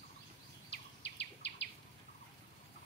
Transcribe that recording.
(no speech)